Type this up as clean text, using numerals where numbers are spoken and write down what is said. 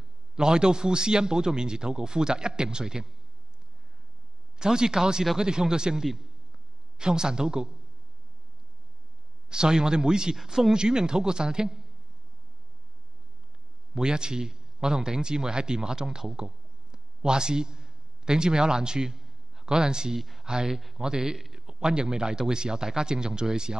來到父施恩寶座面前禱告，父就一定垂聽。就好似舊時代佢哋向咗聖殿，向神禱告。所以我哋每次奉主名禱告，神就聽。每一次我同弟兄姊妹喺電話中禱告，話是弟兄姊妹有難處嗰陣時，係我哋瘟疫未嚟到嘅時候，大家正常聚嘅時候。